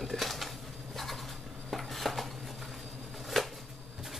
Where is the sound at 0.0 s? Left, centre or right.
Centre.